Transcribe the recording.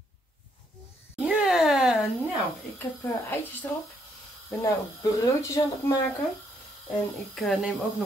Ja, nou, ik heb eitjes erop. Ik ben nou broodjes aan het maken. En ik neem ook nog.